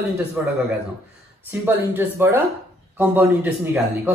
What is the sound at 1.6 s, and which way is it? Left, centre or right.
Speech, centre.